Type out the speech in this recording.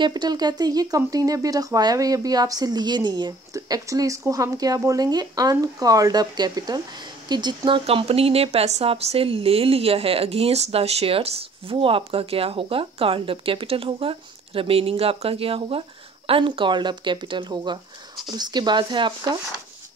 Capital कहते हैं। ये कंपनी ने अभी रखवाया हुआ, अभी आपसे लिए नहीं है, तो एक्चुअली इसको हम क्या बोलेंगे, uncalled up capital, कि जितना कंपनी ने पैसा आपसे ले लिया है against the shares वो आपका क्या होगा, called up capital होगा। रिमेनिंग आपका क्या होगा, uncalled up capital होगा। और उसके बाद है आपका।